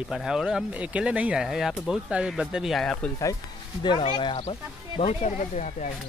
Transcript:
पर है और हम अकेले नहीं आए हैं, यहाँ पे बहुत सारे बंदे भी आए हैं, आपको दिखाई दे रहा होगा यहाँ पर बहुत सारे बंदे यहाँ पे आए हुए।